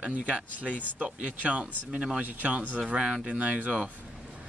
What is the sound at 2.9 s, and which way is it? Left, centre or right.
Speech, centre.